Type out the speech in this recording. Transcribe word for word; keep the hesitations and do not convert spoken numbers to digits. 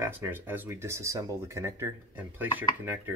Fasteners as we disassemble the connector and place your connector.